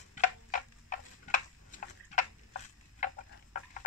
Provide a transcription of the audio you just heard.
(no speech)